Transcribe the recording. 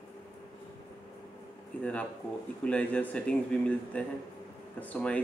इधर आपको equaliser settings भी मिलते हैं, कस्टमाइज।